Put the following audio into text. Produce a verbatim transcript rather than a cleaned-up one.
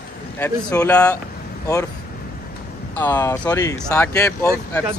एप्सोला और सॉरी साकेब और।